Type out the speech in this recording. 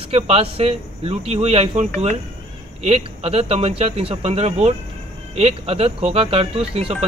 इसके पास से लूटी हुई आईफोन 12, एक अदद तमंचा 315 बोर्ड, एक अदद खोखा कारतूस 315।